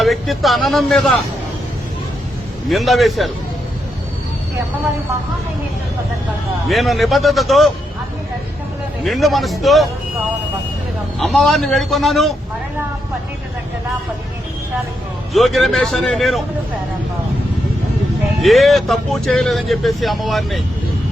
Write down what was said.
వ్యక్తిత్వ అననం మీద నింద వేశారు. నేను నిబద్ధతతో నిండు మనసుతో అమ్మవారిని వేడుకున్నాను. జోగి రమేష్ అనే నేను ఏ తప్పు చేయలేదని చెప్పేసి అమ్మవారిని.